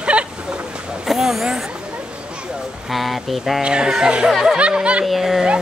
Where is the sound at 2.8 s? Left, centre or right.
Centre.